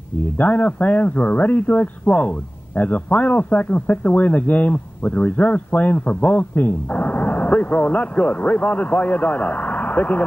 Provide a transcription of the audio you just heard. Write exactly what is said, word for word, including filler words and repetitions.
The Edina fans were ready to explode as the final seconds ticked away in the game with the reserves playing for both teams. Free throw not good. Rebounded by Edina. Picking it